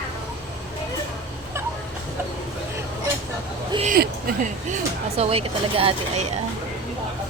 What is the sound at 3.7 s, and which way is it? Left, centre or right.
Speech, right.